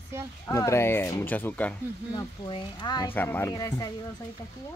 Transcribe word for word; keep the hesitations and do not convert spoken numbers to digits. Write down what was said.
No trae mucho azúcar. No pues. Ay, pero Es amargo. Gracias a Dios ahorita aquí.